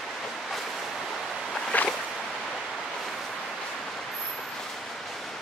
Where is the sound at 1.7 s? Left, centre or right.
Left.